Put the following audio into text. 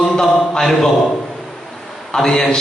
സ്വന്തം അനുഭവം അത് ഞാൻ.